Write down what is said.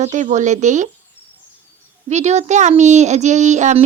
বলে দেই। ভিডিওতে আমি যেই